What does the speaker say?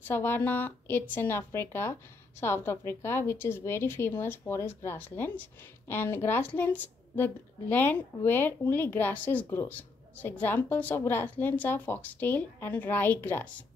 Savanna, it's in Africa, South Africa, which is very famous for its grasslands. And grasslands, the land where only grasses grows. So examples of grasslands are foxtail and ryegrass.